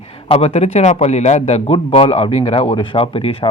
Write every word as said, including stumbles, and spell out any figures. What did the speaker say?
அப்போ திருச்சிராப்பள்ளியில் the good பால் அப்படிங்கிற ஒரு ஷாப், பெரிய ஷாப்.